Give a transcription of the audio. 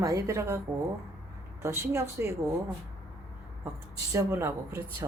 많이 들어가고 더 신경 쓰이고 막 지저분하고 그렇죠.